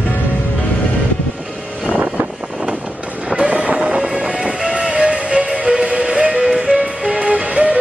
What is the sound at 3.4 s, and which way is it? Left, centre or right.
Vehicle, right.